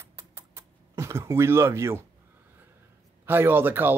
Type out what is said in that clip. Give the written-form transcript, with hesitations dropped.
We love you. Hi, all the